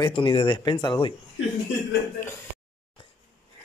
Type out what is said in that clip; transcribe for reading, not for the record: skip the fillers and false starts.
Esto ni de despensa lo doy.